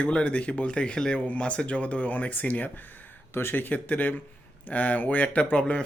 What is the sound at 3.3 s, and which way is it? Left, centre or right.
Speech, left.